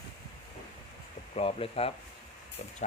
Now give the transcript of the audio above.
กรอบๆเลยครับ